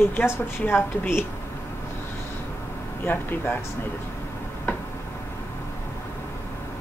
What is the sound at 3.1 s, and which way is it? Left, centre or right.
Speech, left.